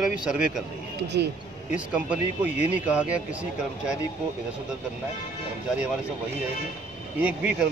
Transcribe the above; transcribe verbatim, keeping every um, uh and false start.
अभी सर्वे कर रही है। जी। इस कंपनी को ये नहीं कहा गया किसी कर्मचारी को इधर से उधर करना है, कर्मचारी हमारे सब वही रहेंगे, एक भी।